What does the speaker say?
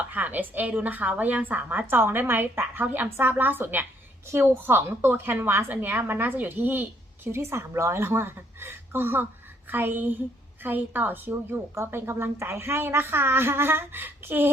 ถาม SA ดูนะคะว่ายังสามารถจองได้ไหม แต่เท่าที่อำทราบล่าสุดเนี่ย คิวของตัว Canvas อันเนี้ยมันน่าจะอยู่ที่คิวที่ 300 แล้วอะ ก็ใคร ใครต่อคิวอยู่ก็เป็นกำลังใจให้นะคะ โอเค